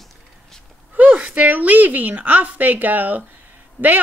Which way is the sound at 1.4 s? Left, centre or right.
Right.